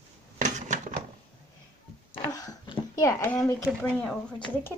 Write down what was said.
Yeah, and then we could bring it over to the kitchen.